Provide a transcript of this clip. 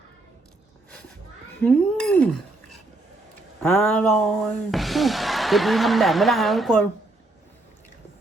อร่อย คลิปนี้ทำแบบไม่ได้นะทุกคน